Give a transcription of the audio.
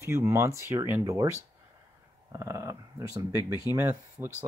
Few months here indoors. There's some big behemoth, looks